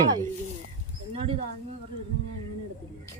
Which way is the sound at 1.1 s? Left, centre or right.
Centre.